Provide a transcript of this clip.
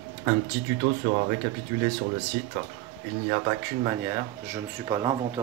Un petit tuto sera récapitulé sur le site. Il n'y a pas qu'une manière, je ne suis pas l'inventeur.